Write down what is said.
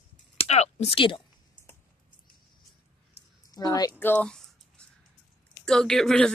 Oh, mosquito. Alright, go. Go get rid of